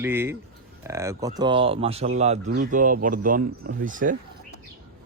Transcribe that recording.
কত মাশাআল্লাহ দ্রুত বর্ধন হয়েছে।